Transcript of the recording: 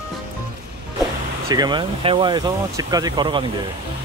지금은 혜화에서 집까지 걸어가는 길.